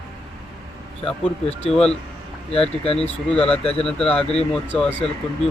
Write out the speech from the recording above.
Shahapur festival या ठिकाणी सुरू झाला. त्याच्यानंतर आगरी महोत्सव असेल, कुणबी.